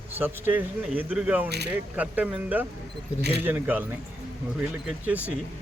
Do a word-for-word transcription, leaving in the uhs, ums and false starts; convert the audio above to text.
Substation ఎదురుగా ఉండే కట్ట మీద గిరిజన కాలనీ వీళ్ళకి వచ్చేసి.